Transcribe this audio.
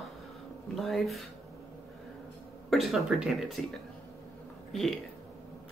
Life. We're just gonna pretend it's even. Yeah.